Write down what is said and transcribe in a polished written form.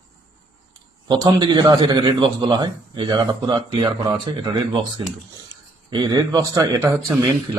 প্রথম দিকে যেটা আছে এটাকে রেড বক্স বলা হয়। এই জায়গাটা পুরো ক্লিয়ার করা আছে, এটা রেড বক্স। কিন্তু এই রেড বক্সটা এটা হচ্ছে মেন ফিলার।